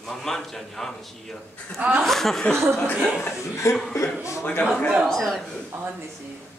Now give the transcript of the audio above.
まんまんちゃんにあんしや。もう一回もう一回。あんねし。